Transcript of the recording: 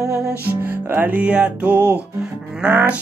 ولی تو.